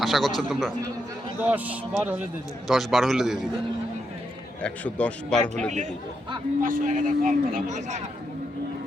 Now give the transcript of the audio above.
আশা করছেন তোমরা? 10-12 হলে দিয়ে দেবো। 10-12 হলে দিয়ে দিবে। 110-12 হলে দিয়ে দিবে।